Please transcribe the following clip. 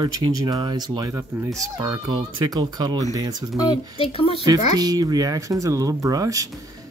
Changing eyes light up and they sparkle, tickle, cuddle, and dance with me. Oh, they come with 50 reactions and a little brush.